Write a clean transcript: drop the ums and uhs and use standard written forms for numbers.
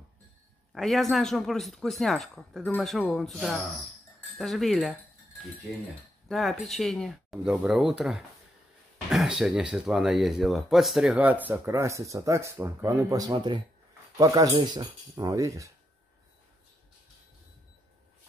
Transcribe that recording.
А я знаю, что он просит вкусняшку. Ты думаешь, его он с утра? Это же Виля. Печенье. Да, печенье. Доброе утро. Сегодня Светлана ездила подстригаться, краситься. Так, Светланка? А ну посмотри. Покажись. О, видишь?